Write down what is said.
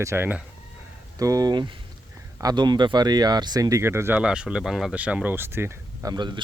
চায় না। তো আদম ব্যাপারী আর সিন্ডিকেটের জ্বালা আসলে বাংলাদেশে আমরা অস্থির। আমরা যদি